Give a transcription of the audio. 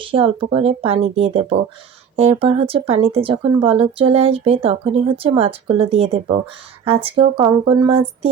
অল্প করে পানি দিয়ে দেব। এরপর হচ্ছে পানিতে যখন বলক চলে আসবে তখনই হচ্ছে মাছগুলো দিয়ে দেব। আজকেও কঙ্কন মাছ দিয়ে।